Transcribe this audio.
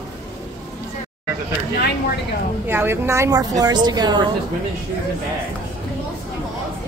9 more to go. Yeah, we have 9 more floors to go. Just women's shoes and bags.